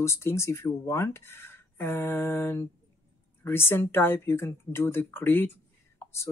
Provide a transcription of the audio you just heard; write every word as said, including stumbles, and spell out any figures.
Those things if you want. And recent type, you can do the grid. So.